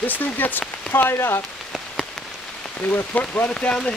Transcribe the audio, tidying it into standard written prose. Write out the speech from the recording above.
This thing gets pried up. They would have brought it down the